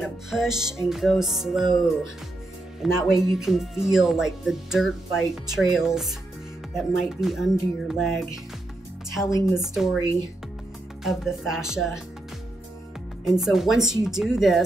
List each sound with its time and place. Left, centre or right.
0.0 s speech: centre
0.6 s music: centre
0.8 s speech: centre
11.1 s speech: centre
13.2 s speech: centre